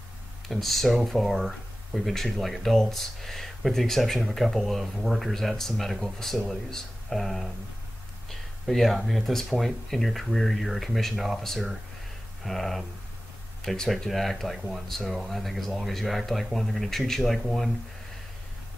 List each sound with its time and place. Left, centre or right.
0.5 s speech: centre